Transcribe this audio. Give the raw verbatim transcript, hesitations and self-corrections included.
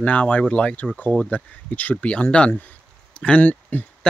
Now I would like to record that it should be undone. And